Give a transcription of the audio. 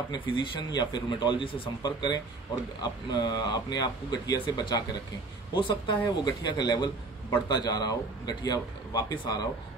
अपने फिजिशियन या फिर रूमेटोलॉजी से संपर्क करें और अपने आप को गठिया से बचा के रखें। हो सकता है वो गठिया का लेवल बढ़ता जा रहा हो, गठिया वापस आ रहा हो।